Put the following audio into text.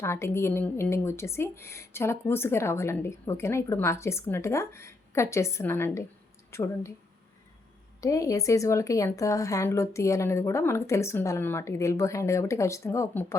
Starting ending వచ్చేసి చాలా కూసుగా రావాలండి. ఓకేనా? ఇప్పుడు మార్క్ చేసుకున్నట్టుగా కట్ చేస్తున్నానండి. చూడండి, అంటే ఏ సైజు వాళ్ళకి ఎంత హ్యాండ్లో తీయాలనేది కూడా మనకు తెలిసి ఉండాలన్నమాట. ఇది ఎల్బో హ్యాండ్ కాబట్టి ఖచ్చితంగా ఒక 30.